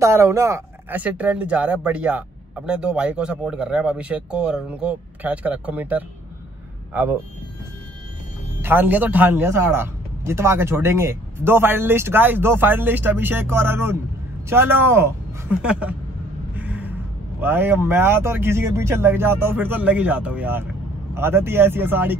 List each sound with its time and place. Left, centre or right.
0.0 s speech: centre
8.5 s speech: centre
16.5 s a sound: centre
17.4 s speech: centre